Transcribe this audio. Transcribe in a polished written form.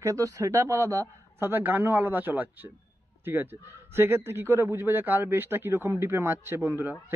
তো set up আলাদা, সাথে গানও আলাদা চালাচ্ছে, ঠিক আছে। সেক্ষেত্রে কী করে বুঝবে যে কার বেসটা কীরকম ডিপে মারছে বন্ধুরা?